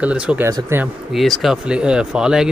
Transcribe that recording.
Colour इसको कह सकते हैं आप। ये इसका फॉल आएगी।